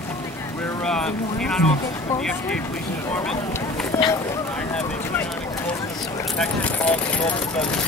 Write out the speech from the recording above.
We're canine officers with the FTA Police Department. I have a canine explosive detection dog. He also does.